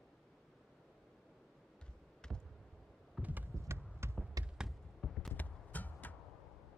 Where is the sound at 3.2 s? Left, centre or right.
Right.